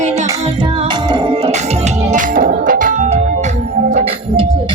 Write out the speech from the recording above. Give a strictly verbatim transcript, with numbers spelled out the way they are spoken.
నానా.